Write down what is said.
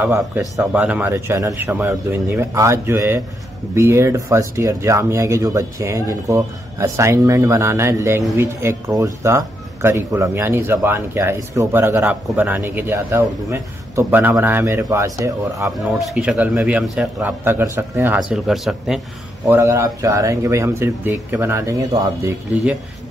अब आपका इस्तकबाल हमारे चैनल शमा उर्दू हिंदी में। आज जो है BEd first year Jamia के जो बच्चे हैं जिनको असाइनमेंट बनाना है language across the curriculum, यानी ज़बान क्या है, इसके ऊपर अगर आपको बनाने के लिए आता है उर्दू में तो बना बनाया मेरे पास है और आप नोट्स की शक्ल में भी हमसे राब्ता कर सकते हैं, हासिल कर सकते हैं। और अगर आप चाह रहे हैं कि भाई हम सिर्फ देख के बना लेंगे तो आप देख लीजिए।